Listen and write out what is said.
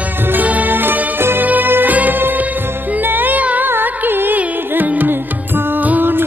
नयाँ किरण।